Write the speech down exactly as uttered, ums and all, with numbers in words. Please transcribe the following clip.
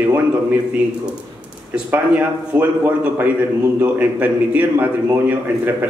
Llegó en dos mil cinco. España fue el cuarto país del mundo en permitir el matrimonio entre personas.